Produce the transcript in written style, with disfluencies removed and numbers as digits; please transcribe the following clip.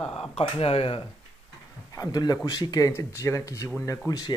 بقاو حنا الحمد لله كلشي كاين، حتى الجيران كيجيبوا لنا كلشي.